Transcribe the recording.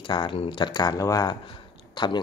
การจัดการแล้วว่า ทำยัง